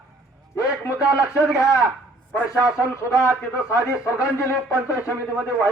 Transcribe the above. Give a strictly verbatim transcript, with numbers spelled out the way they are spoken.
एक मुद्दा लक्षात घ्या, प्रशासन सुद्धा तिथं साधी श्रद्धांजली पंचायत समितीमध्ये.